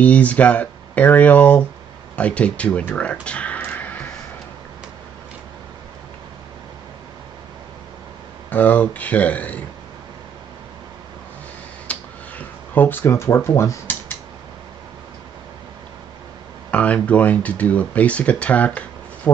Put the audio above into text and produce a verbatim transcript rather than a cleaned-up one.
He's got aerial. I take two indirect. Okay. Hope's gonna thwart for one. I'm going to do a basic attack.